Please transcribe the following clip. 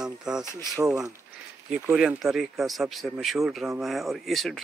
नाम था सोवन। ये कोरियन तारीख का सबसे मशहूर ड्रामा है और इस।